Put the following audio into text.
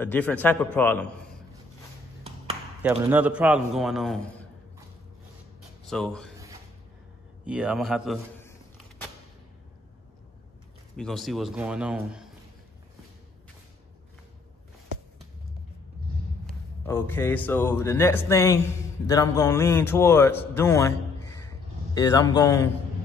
A different type of problem. Having another problem going on. So yeah, I'm gonna have to, we gonna see what's going on. Okay, so the next thing that I'm gonna lean towards doing is I'm gonna